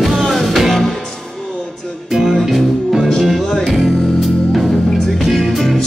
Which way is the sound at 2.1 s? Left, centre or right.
Centre.